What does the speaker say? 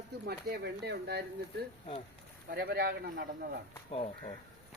മറ്റേ വെണ്ട ഉണ്ടായിരുന്നിട്ട് പരപരാഗണം നടന്നതാണ്. ഓ ഓ.